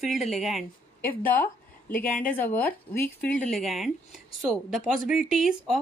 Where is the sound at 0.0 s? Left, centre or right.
Centre.